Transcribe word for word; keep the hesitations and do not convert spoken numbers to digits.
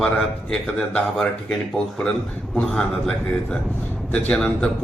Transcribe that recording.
बारा एखाद्या दहा बारा ठिकाणी पाऊस पडेल म्हणून हा अंदाज लक्षात घ्यायचा. त्याच्यानंतर.